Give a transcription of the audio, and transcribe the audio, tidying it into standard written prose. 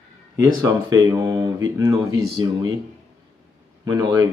Yè swa m fè yon, m nan yon vizyon wi. Mwen nan yon rèv.